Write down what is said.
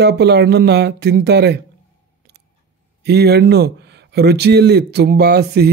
ಸೀತಾಫಲ ಹಣ್ಣನ್ನು ತಿಂತಾರೆ. ಈ ಹಣ್ಣು ರುಚಿಯಲ್ಲಿ ತುಂಬ ಸಿಹಿ.